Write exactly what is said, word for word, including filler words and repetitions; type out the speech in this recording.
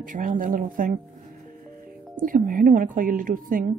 Drown that little thing. Come here, I don't want to call you little thing.